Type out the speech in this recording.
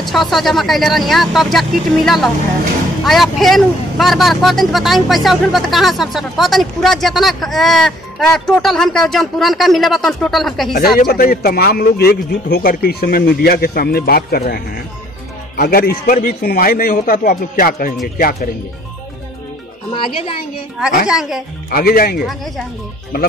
600 जमा कैले रहनी तब जा किट मिलल है। आया फेन बार बार कहतनी बताई पैसा उठल बा त कहाँ सब कहतनी पूरा जितना टोटल हमके जौन पुरनका मिलल बा तौन टोटल हमके हिसाब। अच्छा, ये बताइए, तमाम लोग एकजुट होकर के इस समय मीडिया के सामने बात कर रहे हैं, अगर इस पर भी सुनवाई नहीं होता तो आप लोग क्या कहेंगे, क्या करेंगे? हम आगे जाएंगे। आगे जाएंगे। आगे जाएंगे। आगे जाएंगे। मतलब।